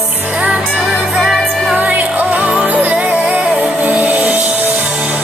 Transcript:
Santa, that's my only wish.